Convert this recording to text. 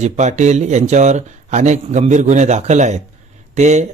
पाटील यांच्यावर अनेक गंभीर गुन्हे दाखल आहेत. ते.